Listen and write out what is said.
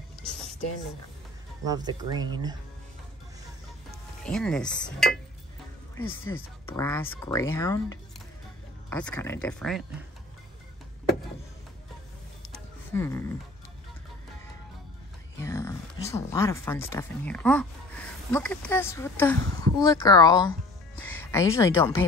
Standing. Love the green. And this, what is this? Brass Greyhound? That's kind of different. Yeah, there's a lot of fun stuff in here. Oh, look at this with the Hula Girl. I usually don't pay